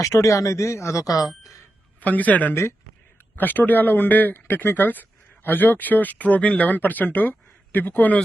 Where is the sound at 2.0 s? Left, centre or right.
Left.